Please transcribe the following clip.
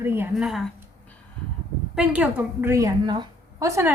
เหรียญนะคะ เป็นเกี่ยวกับเหรียญเนาะ เพราะฉะนั้น